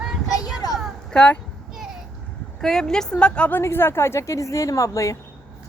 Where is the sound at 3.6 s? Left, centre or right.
Left.